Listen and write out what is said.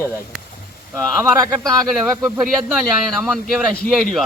અમારા કરતા આગળ હવે કોઈ ફરિયાદ ના લે, અહીંયા અમન કેવરાય સીઆઈડી.